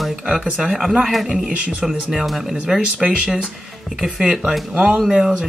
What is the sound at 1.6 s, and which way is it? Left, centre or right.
Speech, right.